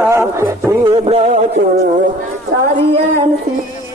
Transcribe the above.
Priyabrata.